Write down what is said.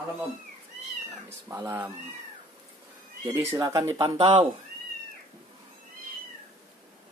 Malam, Om. Kamis malam. Jadi silakan dipantau.